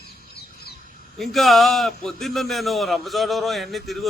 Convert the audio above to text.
ఇంకా పొద్దున్న నేను రంపచోడవరం అన్నీ తిరిగి.